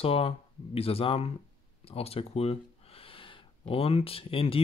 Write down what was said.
Bisasam, auch sehr cool. Und in die.